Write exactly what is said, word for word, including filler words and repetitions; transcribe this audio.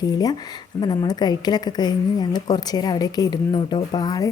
പറ്റിയില്ല. അപ്പം നമ്മൾ കഴിക്കലൊക്കെ കഴിഞ്ഞ് ഞങ്ങൾ കുറച്ച് നേരം അവിടെയൊക്കെ ഇരുന്നു കേട്ടോ. അപ്പോൾ ആൾ.